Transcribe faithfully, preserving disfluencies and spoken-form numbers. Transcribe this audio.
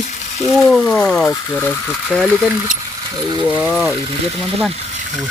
Wow, keren sekali kan. Wow, ini dia teman-teman.